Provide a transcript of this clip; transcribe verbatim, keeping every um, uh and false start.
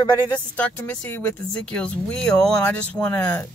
Everybody, this is Doctor Missy with Ezekiel's Wheel, and I just want to